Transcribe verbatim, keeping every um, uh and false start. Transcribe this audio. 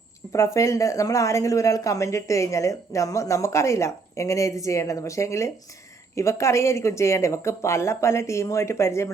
പ്രൊഫൈലിന്റെ നമ്മൾ ആരെങ്കിലും ഒരാൾ കമന്റ് ഇട്ട് കഴിഞ്ഞാൽ നമ്മ നമുക്കറിയില്ല എങ്ങനെയാണ് ഇത് ചെയ്യേണ്ടത്. പക്ഷേ എങ്കിൽ ഇവക്കറിയായിരിക്കും ചെയ്യേണ്ടത്. ഇവക്ക് പല പല ടീമുമായിട്ട് പരിചയം.